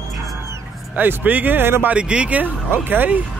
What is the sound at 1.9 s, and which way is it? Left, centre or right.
Speech, centre.